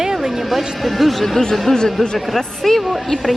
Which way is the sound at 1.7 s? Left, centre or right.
Centre.